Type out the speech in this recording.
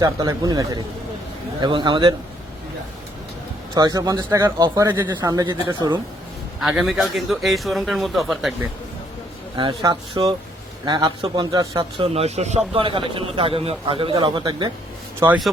চারতলায় পূর্ণিমা শাড়ি। এবং আমাদের 650 টাকার অফারে যে সামনে যে দুটো শোরুম, আগামীকাল কিন্তু এই শোরুমটার মধ্যে অফার থাকবে। 700, 850, 700, 900 সব ধরনের কালেকশনের মধ্যে আগামীকাল অফার থাকবে। 600।